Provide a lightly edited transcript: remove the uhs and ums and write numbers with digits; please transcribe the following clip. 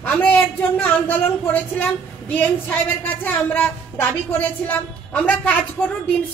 আমরা এর জন্য আন্দোলন করেছিলাম, ডিএম সাহেবের কাছে আমরা দাবি করেছিলাম আমরা কাজ করুন। ডিএম।